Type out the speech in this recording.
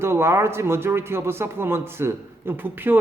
The large majority of supplements. 이건 부표.